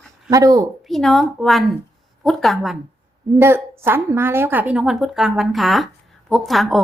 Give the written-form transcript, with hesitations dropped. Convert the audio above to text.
มาดูพี่น้องวันพุธกลางวัน The Sun มาแล้วค่ะ พี่น้องวันพุธกลางวันค่ะ พบทางออก